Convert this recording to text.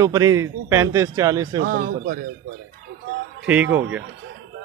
ऊपर ही, 35-40 से ऊपर। ऊपर है, ऊपर है। ठीक हो गया।